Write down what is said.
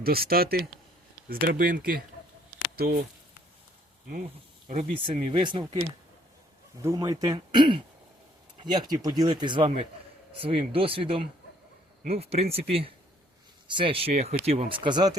Достати з драбинки, то, ну, робіть самі висновки, думайте. Я хотів поділитися з вами своїм досвідом. Ну, в принципі, все, що я хотів вам сказати.